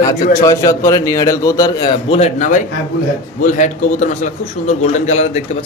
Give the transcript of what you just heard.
আচ্ছা, 6-7 পরে নিউ এডেল কবুতর, বুলহেড না ভাই? হ্যাঁ, বুলহেড। বুলহেড কবুতর মাশাআল্লাহ খুব সুন্দর গোল্ডেন কালারের দেখতে পাচ্ছেন।